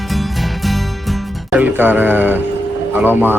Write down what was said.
ஹோட்டல்கார அலோமா.